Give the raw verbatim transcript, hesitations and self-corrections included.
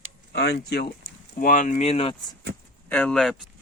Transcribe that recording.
Until one minute elapsed.